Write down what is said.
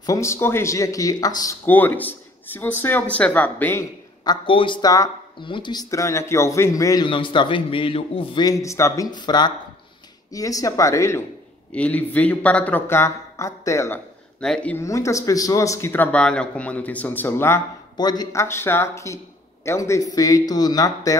Vamos corrigir aqui as cores. Se você observar bem, a cor está muito estranha aqui, ó. O vermelho não está vermelho, o verde está bem fraco. E esse aparelho, ele veio para trocar a tela, né? E muitas pessoas que trabalham com manutenção de celular podem achar que é um defeito na tela.